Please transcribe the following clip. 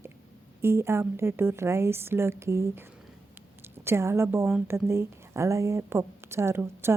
ఈ ఆమ్లెట్ రైస్లోకి చాలా బాగుంటుంది. అలాగే పప్పుచారు.